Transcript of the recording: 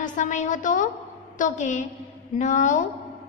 સમય હતો? તો કે 9.